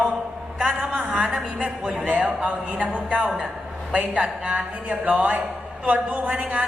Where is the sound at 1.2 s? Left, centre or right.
Right.